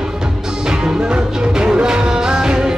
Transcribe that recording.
Look in your eyes.